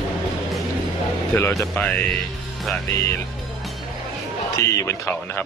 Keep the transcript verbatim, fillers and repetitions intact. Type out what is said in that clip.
เดี๋ยวเราจะไป สถานี ที่อยู่บนเขานะครับ